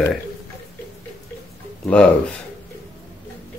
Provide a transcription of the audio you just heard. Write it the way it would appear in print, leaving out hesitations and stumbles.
Love.